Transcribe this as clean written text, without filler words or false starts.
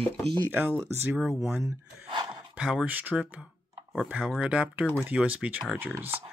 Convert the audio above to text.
EL01 power strip or power adapter with USB chargers.